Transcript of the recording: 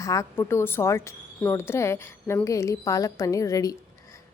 ಹಾಕ್ಬಿಟ್ಟು ಸಾಲ್ಟ್ ನೋಡಿದ್ರೆ ನಮಗೆ ಇಲ್ಲಿ ಪಾಲಕ್ ಪನ್ನೀರ್ ರೆಡಿ.